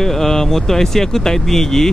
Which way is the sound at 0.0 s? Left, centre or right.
Centre.